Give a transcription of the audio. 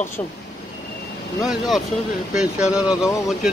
Mən açığı bir pensioner adamam, amma.